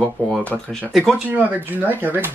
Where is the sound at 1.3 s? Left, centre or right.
Right.